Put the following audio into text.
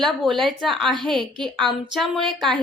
बोलायचं आहे की आमच्यामुळे काही.